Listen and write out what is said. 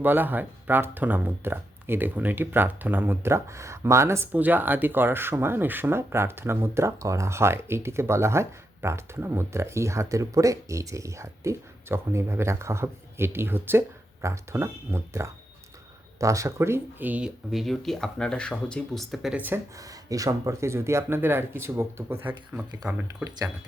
বলা হয় প্রার্থনা মুদ্রা। এই দেখুন, এটি প্রার্থনা মুদ্রা। মানস পূজা আদি করার সময় অনেক সময় প্রার্থনা মুদ্রা করা হয়, এইটিকে বলা হয় প্রার্থনা মুদ্রা। এই হাতের উপরে এই যে এই হাতটি যখন এইভাবে রাখা হবে, এটি হচ্ছে প্রার্থনা মুদ্রা। তো আশা করি এই ভিডিওটি আপনারা সহজেই বুঝতে পেরেছেন। এই সম্পর্কে যদি আপনাদের আর কিছু বক্তব্য থাকে আমাকে কমেন্ট করে জানাতে।